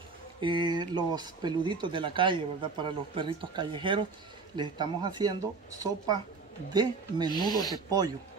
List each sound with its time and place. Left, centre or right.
0.4 s speech: centre
7.2 s speech: left